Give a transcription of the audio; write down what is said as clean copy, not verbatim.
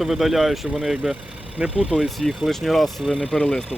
Видаляю, щоб вони якби не путались, їх лишній раз ви не перелистували.